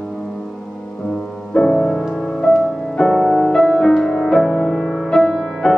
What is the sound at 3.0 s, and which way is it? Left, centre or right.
Music, centre.